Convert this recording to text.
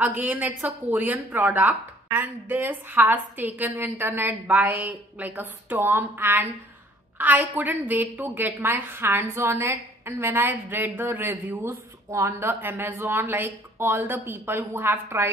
Again, it's a Korean product and this has taken internet by like a storm, and I couldn't wait to get my hands on it. And when I read the reviews on the Amazon, like all the people who have tried